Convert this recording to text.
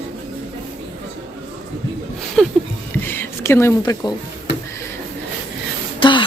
Скину йому прикол. Так.